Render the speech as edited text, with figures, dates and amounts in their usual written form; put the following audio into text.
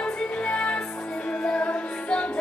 It lasts in love.